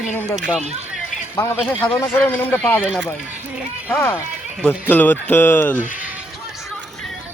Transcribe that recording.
মিনিমামটার দাম বাংলাদেশে সাধনা করে মিনিমামটা পাওয়া যায় না ভাই। হ্যাঁ। Betul betul.